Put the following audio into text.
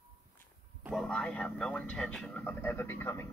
Well, I have no intention of ever becoming.